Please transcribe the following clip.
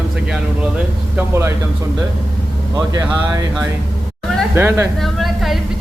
ഒക്കെയാണ് ഉള്ളത്. ഇഷ്ടംപോലെ ഐറ്റംസ് ഉണ്ട്. Okay, hi hi. വേണ്ടേ? നമ്മളെ.